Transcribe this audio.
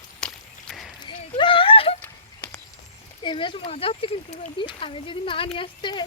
এ বেশ মজা হচ্ছে কিন্তু বৌদি, আমি যদি না নিয়ে আসতে।